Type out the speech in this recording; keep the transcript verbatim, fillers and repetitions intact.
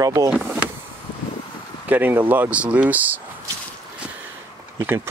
Trouble getting the lugs loose, you can